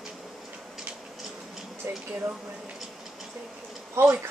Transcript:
Take it over there. Take it. Holy crap.